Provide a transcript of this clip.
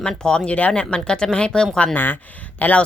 มันผอมอยู่แล้วเนี่ยมันก็จะไม่ให้เพิ่มความหนา แต่เรา